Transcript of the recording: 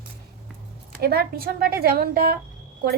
এবার পিছন পাটে যেমনটা করে।